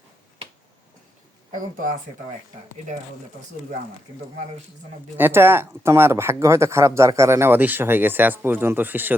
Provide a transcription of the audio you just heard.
এখন তো আছে তাও একটা, এটা হলে তো চলবে আমার, কিন্তু মানুষ এটা তোমার ভাগ্য হয়তো খারাপ, যার কারণে অদৃশ্য হয়ে গেছে আজ পর্যন্ত শিষ্য।